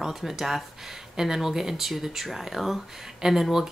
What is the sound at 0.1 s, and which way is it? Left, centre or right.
A woman's voice, centre.